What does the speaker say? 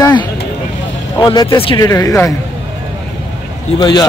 और लेते इसकी डिटेल इधर आए। जी भैया।